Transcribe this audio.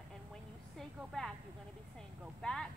And when you say go back, you're going to be saying go back.